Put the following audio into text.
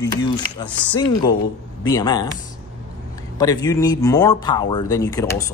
You use a single BMS, but if you need more power, then you could also